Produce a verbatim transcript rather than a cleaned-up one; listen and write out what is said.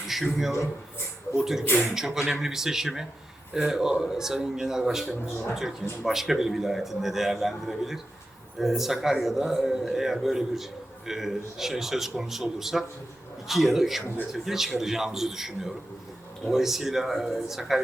Düşünmüyorum. Bu Türkiye'nin çok önemli bir seçimi. E, o, Sayın Genel Başkanımız onu Türkiye'nin başka bir vilayetinde değerlendirebilir. E, Sakarya'da e, eğer böyle bir e, şey söz konusu olursa iki ya da üç milletvekili çıkaracağımızı düşünüyorum. Dolayısıyla e, Sakarya